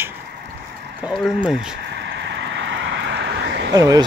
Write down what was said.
Taller than me. Anyway, it was